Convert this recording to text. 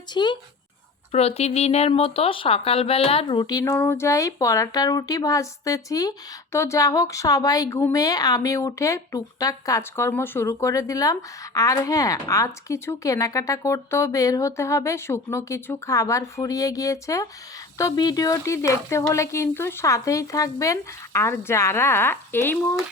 প্রতিদিনের মতো সকালবেলার রুটিন অনুযায়ী পরাটা রুটি ভাজতেছি। তো যা হোক, সবাই ঘুমে, আমি উঠে টুকটাক কাজকর্ম শুরু করে দিলাম। আর হ্যাঁ, আজ কিছু কেনাকাটা করতেও বের হতে হবে, শুকনো কিছু খাবার ফুরিয়ে গিয়েছে। তো ভিডিওটি দেখতে হলে কিন্তু সাথেই থাকবেন। আর যারা এই মুহূর্তে